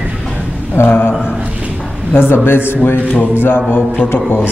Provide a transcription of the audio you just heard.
That's the best way to observe all protocols.